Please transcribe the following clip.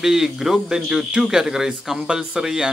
Be grouped into two categories, compulsory and